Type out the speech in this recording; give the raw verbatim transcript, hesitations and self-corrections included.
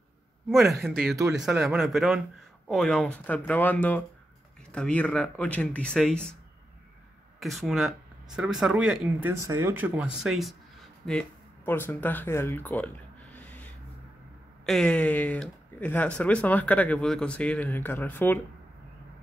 Buena gente de YouTube, les habla la mano de Perón. Hoy vamos a estar probando esta birra ochenta y seis, que es una cerveza rubia intensa de ocho coma seis de porcentaje de alcohol. Eh, es la cerveza más cara que pude conseguir en el Carrefour.